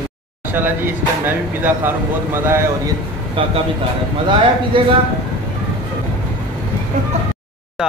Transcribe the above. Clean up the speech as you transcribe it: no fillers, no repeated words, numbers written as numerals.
माशाल्लाह जी, इस टाइम मैं भी पिज़्ज़ा खा रहा हूँ, बहुत मज़ा आया और ये काका भी खा रहा है। मज़ा आया पिज़्ज़े का?